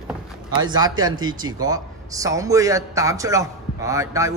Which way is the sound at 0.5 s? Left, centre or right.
Centre.